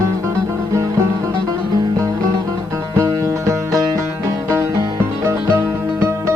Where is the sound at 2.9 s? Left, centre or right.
Right.